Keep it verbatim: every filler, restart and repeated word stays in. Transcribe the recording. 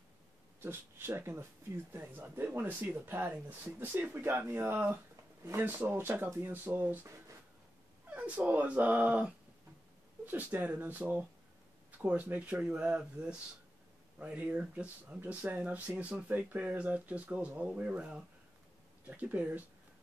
Just checking a few things. I did want to see the padding to see to see if we got any uh the insole. Check out the insoles. Insole is uh just standard insole. Of course, make sure you have this right here. Just I'm just saying, I've seen some fake pairs that just goes all the way around. Check your pairs.